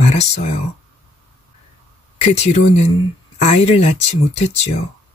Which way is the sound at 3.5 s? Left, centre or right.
Centre.